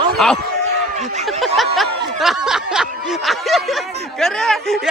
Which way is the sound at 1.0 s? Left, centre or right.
Centre.